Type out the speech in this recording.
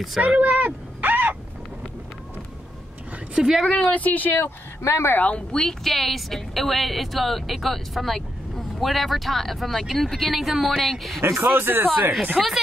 Spider web. Ah! So if you're ever gonna go to Sishu, remember on weekdays it goes from like whatever time, from like in the beginning of the morning. And closes at 6. Closes.